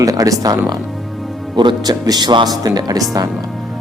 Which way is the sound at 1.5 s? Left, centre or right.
Right.